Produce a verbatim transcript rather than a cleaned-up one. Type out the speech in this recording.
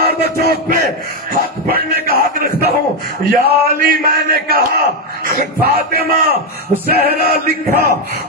चौक पे हक पढ़ने का हक रखता हूँ। या अली मैंने कहा, फातिमा ज़हरा लिखा।